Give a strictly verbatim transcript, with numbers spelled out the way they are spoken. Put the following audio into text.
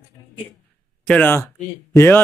केड़ा ये।